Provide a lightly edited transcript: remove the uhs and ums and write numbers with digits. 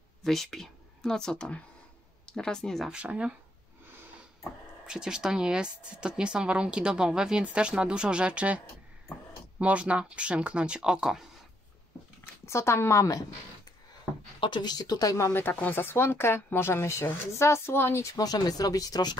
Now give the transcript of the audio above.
Wyśpi. No co tam? Raz nie zawsze, nie? Przecież to nie są warunki domowe, więc też na dużo rzeczy można przymknąć oko. Co tam mamy? Oczywiście tutaj mamy taką zasłonkę, możemy się zasłonić, możemy zrobić troszkę.